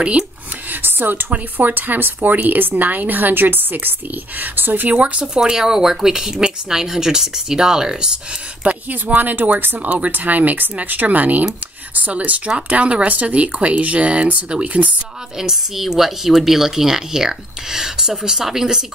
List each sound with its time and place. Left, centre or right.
0.7 s a sound: right
1.3 s a woman's voice: right
4.9 s speech: right
5.3 s speech: centre
8.6 s a woman's voice: right
9.8 s speech: right
10.1 s a woman's voice: right
15.3 s speech: centre